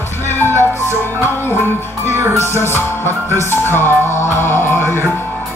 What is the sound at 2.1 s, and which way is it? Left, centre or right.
Music, right.